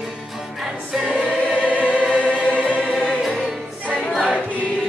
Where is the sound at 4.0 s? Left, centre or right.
Centre.